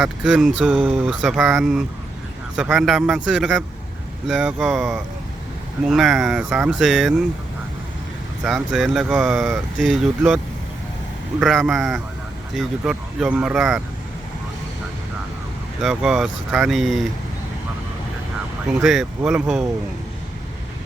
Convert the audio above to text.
ตัดขึ้นสู่สะพานดำบางซื่อนะครับ แล้วก็ มุ่งหน้าสามเสน สามเสนแล้วก็ที่หยุดรถ รามาที่หยุดรถยมราช แล้วก็สถานี กรุงเทพหัวลำโพง